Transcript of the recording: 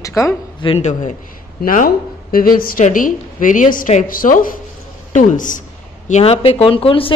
का विंडो है। Now we will study various types of tools. यहाँ पे कौन कौन से